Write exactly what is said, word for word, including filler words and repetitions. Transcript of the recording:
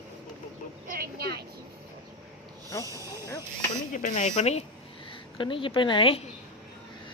เอาเอาคนนี้จะไปไหนคนนี้ คนนี้จะไปไหน